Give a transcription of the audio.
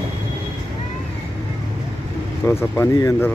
थोड़ा सा पानी है अंदर।